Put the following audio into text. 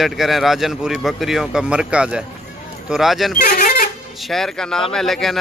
करें, राजनपुरी बकरियों का मरकज़ है। तो राजनपुरी शहर का नाम है, लेकिन